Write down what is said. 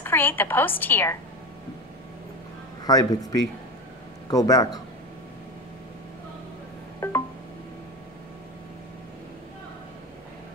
Create the post here. Hi Bixby, go back.